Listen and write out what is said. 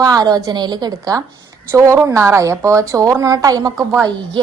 ആലോചനയിൽ കിടക്കുക. ചോറുണ്ണാറായി. അപ്പോൾ ചോറുണ്ണ ടൈമൊക്കെ വൈകി.